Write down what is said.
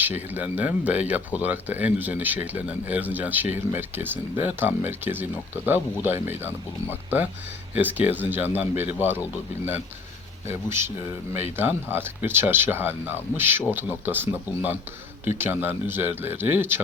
Şehirlerinden ve yapı olarak da en düzenli şehirlerinden Erzincan şehir merkezinde tam merkezi noktada Buğday Meydanı bulunmakta. Eski Erzincan'dan beri var olduğu bilinen bu meydan artık bir çarşı haline almış. Orta noktasında bulunan dükkanların üzerleri.